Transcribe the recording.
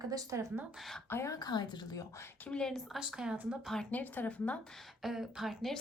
Arkadaşı tarafından ayağa kaydırılıyor. Kimileriniz aşk hayatında partneri tarafından, partneri.